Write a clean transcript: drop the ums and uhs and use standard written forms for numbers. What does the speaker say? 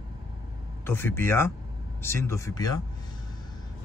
Το ΦΠΑ, συν το ΦΠΑ.